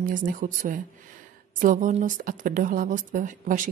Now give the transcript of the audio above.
Mě znechucuje. Zlovolnost a tvrdohlavost vašich.